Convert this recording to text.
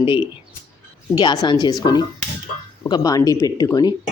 Gas on చేసుకొని ఒక బాండీ పెట్టుకొని.